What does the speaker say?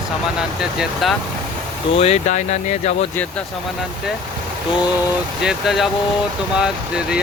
সামান আনতে জেদ্দা। তো এই ডাইনা নিয়ে যাব জেদ্দা সামান আনতে। তো জেদ্দা যাব তোমার।